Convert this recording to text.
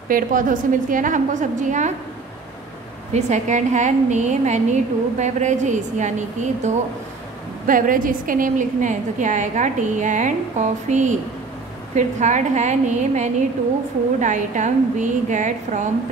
पेड़ पौधों से मिलती है ना हमको सब्जियाँ। फिर सेकंड है name any to beverages, यानी कि दो बेवरेजेस के नेम लिखने हैं, तो क्या आएगा? Tea and coffee. फिर थर्ड है name any two food item we get from।